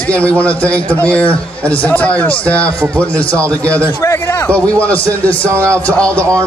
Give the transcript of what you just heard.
Again, we want to thank the mayor and his entire staff for putting this all together. But we want to send this song out to all the armed